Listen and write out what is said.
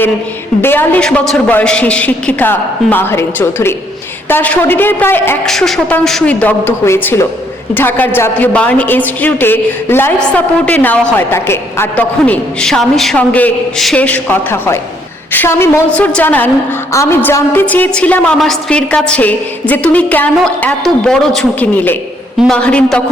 42 বছর বয়সী শিক্ষিকা মাহরিন চৌধুরী। তার শরীরের প্রায় 100%ই দগ্ধ হয়েছিল। ঢাকার জাতীয় বার্ন ইনস্টিটিউটে লাইফ সাপোর্টে নেওয়া হয় তাকে, আর তখনই স্বামীর সঙ্গে শেষ কথা হয়। স্বামী মনসুর জানান, আমি জানতে চেয়েছিলাম আমার স্ত্রীর কাছে যে তুমি কেন এত বড় ঝুঁকি নিলে। মাহরিন তখন